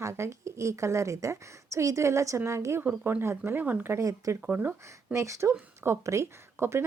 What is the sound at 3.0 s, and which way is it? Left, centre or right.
Speech, right.